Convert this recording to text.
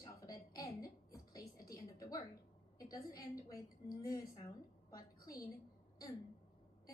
Alphabet N is placed at the end of the word. It doesn't end with n sound, but clean n.